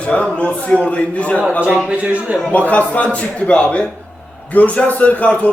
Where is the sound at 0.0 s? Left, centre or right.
Left.